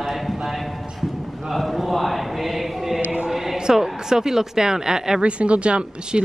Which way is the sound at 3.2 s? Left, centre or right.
Centre.